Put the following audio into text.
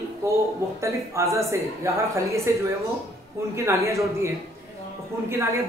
को मुख्तलिफ अज़ा से या हर खलिए से जो है वो खून की नालियाँ जोड़ती हैं। तो खून की नालियाँ।